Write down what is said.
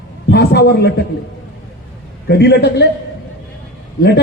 फासावर लटकले. कधी लटकले?